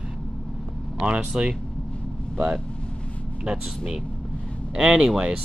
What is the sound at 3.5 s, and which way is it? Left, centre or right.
Speech, right.